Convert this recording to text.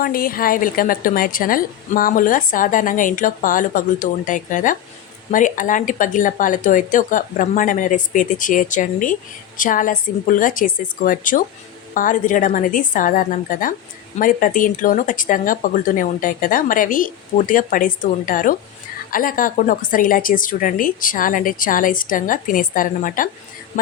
అండి, hi, welcome back to my channel. మామూలుగా సాధారణంగా ఇంట్లో పాలు పగులుతూ ఉంటాయి కదా, మరి అలాంటి పగిలిన పాలతో అయితే ఒక బ్రహ్మాండమైన రెసిపీ అయితే చేయొచ్చండి. చాలా సింపుల్గా చేసేసుకోవచ్చు. పాలు తిరగడం అనేది సాధారణం కదా, మరి ప్రతి ఇంట్లోనూ ఖచ్చితంగా పగులుతూనే ఉంటాయి కదా, మరి అవి పూర్తిగా పడేస్తూ ఉంటారు. అలా కాకుండా ఒకసారి ఇలా చేసి చూడండి, చాలా అంటే చాలా ఇష్టంగా తినేస్తారనమాట.